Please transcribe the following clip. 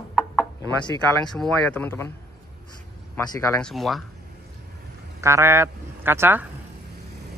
Ini masih kaleng semua ya teman-teman. Masih kaleng semua. Karet kaca.